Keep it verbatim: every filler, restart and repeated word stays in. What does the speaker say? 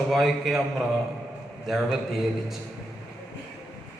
সবাইকে আমরা দাওয়াত দিয়ে দিচ্ছি।